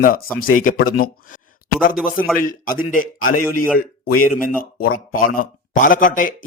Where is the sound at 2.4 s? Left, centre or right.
Left.